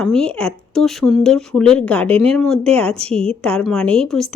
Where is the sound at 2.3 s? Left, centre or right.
Centre.